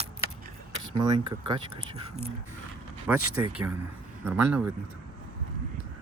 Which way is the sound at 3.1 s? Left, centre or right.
Centre.